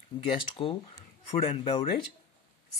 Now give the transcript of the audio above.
Guest को food and beverage.